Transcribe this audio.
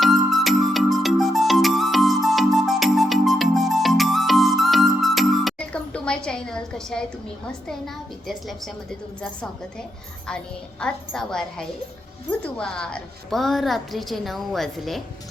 Welcome to my channel. कशा आहे तुम्ही? मस्त आहे ना? विद्यास लाईफस्टाईलमध्ये तुमचा स्वागत आहे आणि आजचा वार आहे बुधवार. पर रात्रीचे 9 वाजले.